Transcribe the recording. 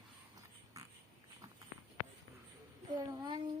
Good morning.